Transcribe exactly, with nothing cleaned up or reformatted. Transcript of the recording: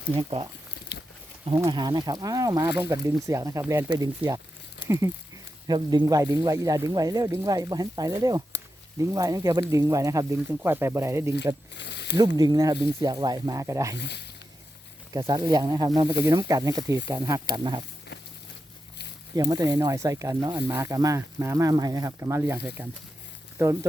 นี่เกาะ ห้องอาหารนะครับอ้าวหมาผมกับดึงเสียกนะครับแลนไปดึงเสียก ครับดึงไว้ดึงไว้อีดาดึงไว้เร็วดึงไว้บ่เห็นไปเร็ว ดึงไว้ตั้งแต่มันดึงไว้นะครับ ดึงจนควายไปบ่ได้ได้ดึงก็ ลุ่มดึงนะครับ ดึงเสียกไว้หมาก็ได้ กษัตริย์เลี้ยงนะครับเนาะมันก็อยู่น้ำกัดในกระถือกันหักกันนะครับ เลี้ยงมาแต่น้อยๆใส่กันเนาะอันหมากะมาหมามาใหม่นะครับก็มาเลี้ยงใส่กัน ตัว